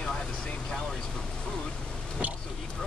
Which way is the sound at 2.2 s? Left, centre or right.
Right.